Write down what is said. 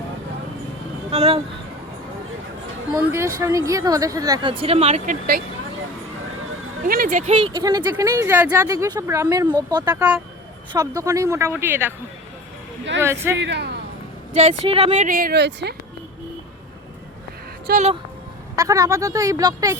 আমরা মন্দিরের সামনে গিয়ে তোমাদের সাথে দেখা হচ্ছে। এটা মার্কেটটাই, এখানে যেখানেই যা দেখবে সব রামের পতাকা সব দোকানেই মোটামুটি। এ দেখো রয়েছে জয় শ্রীরামের এ রয়েছে। চলো এখন আপাতত এই ব্লগটা।